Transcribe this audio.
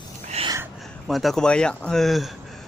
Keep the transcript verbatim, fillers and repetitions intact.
Mata aku bayak. Uh.